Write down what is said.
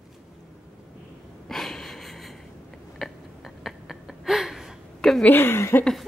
Come here.